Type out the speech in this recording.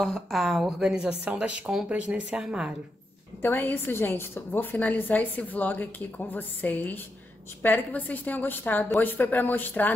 A organização das compras nesse armário. Então é isso, gente. Vou finalizar esse vlog aqui com vocês. Espero que vocês tenham gostado. Hoje foi para mostrar,